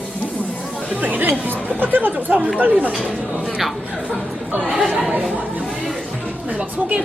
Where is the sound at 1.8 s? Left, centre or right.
Right.